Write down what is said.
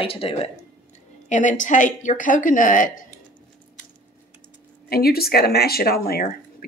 To do it. And then take your coconut and you just got to mash it on there.